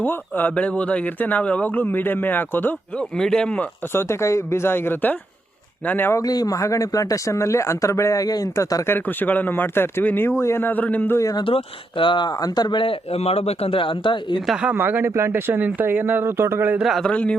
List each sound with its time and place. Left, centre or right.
0.0 s speech: left
3.2 s speech: centre
3.9 s speech: left; by 6.1 s centre
6.2 s speech: left
8.9 s speech: left
10.2 s speech: left
11.9 s speech: left
12.4 s speech: left
13.7 s speech: left
14.4 s speech: centre
14.7 s speech: right
16.8 s speech: centre
17.1 s speech: centre